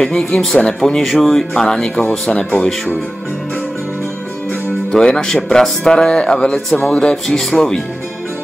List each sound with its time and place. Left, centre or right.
0.4 s speech: centre
1.5 s speech: centre
4.9 s speech: centre
7.2 s speech: centre